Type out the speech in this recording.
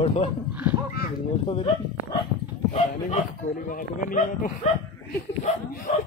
पता नहीं मैं गोली मार दूंगा नहीं मैं तो।